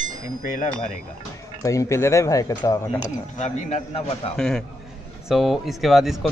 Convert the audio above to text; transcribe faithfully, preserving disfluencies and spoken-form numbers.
Impeller भरेगा। तो impeller है भाई का तो सभी नत ना बताओ। सो, इसके बाद इसको।